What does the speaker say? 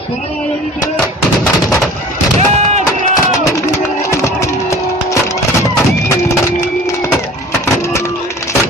द्वारा आयोजित है।